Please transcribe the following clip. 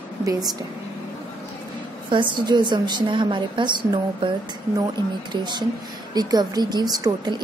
Based है। First जो assumption है हमारे पास, no birth, no immigration, recovery gives total।